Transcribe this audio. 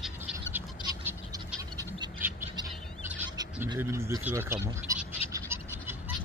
Yine elimizdeki rakamı.